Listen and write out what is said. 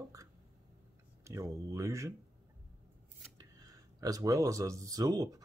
Illusion, as well as a Zulip.